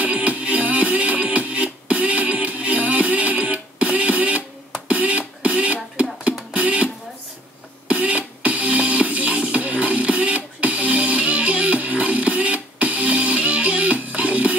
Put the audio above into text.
Because she left without telling any of us. And so scared. Hope she's doing good.